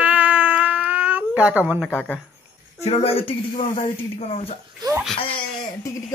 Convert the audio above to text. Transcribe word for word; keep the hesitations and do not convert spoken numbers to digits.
काका भन्न काका। छिटो लु, अहिले टिकी टिकी बनाउँछ, अहिले टिकी टिकी बनाउँछ। ए टिकी टिकी।